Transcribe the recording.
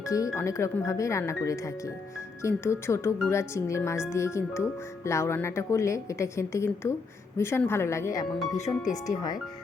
অনেক রকমভাবে রান্না করে থাকি, কিন্তু ছোট গুঁড়া চিংড়ি মাছ দিয়ে কিন্তু লাউ রান্নাটা করলে এটা খেতে কিন্তু ভীষণ ভালো লাগে এবং ভীষণ টেস্টি হয়।